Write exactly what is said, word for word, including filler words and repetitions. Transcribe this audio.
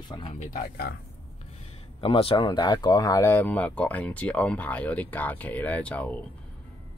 分享俾大家。咁啊，想同大家講下呢，咁啊國慶節安排嗰啲假期呢，就。